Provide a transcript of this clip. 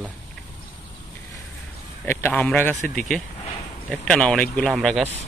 একটা আমড়া গাছের দিকে, একটা না অনেকগুলো আমড়া গাছ।